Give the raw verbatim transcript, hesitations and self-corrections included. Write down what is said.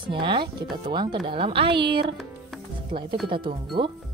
Kita tuang ke dalam air. Setelah itu kita tunggu.